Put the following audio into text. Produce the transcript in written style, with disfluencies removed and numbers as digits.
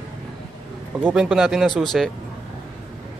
Pag open po natin ng susi,